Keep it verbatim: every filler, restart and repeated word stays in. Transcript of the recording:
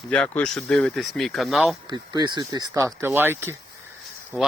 Дякую, що дивитесь мій канал. Підписуйтесь, ставте лайки.